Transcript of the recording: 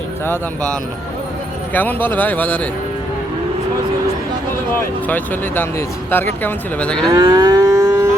চা দাম 52। কেমন বলে ভাই বাজারে? 46 দাম দিয়েছে। টার্গেট কেমন ছিল বেচা কিনা?